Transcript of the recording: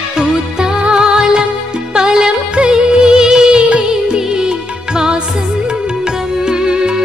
പൂത്താലം ബലം കയ്യിലേന്തി വാസന്തം.